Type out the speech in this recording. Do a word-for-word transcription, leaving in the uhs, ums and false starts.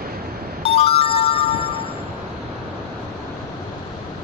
(no speech)